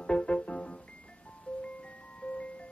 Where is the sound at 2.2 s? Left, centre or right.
Left.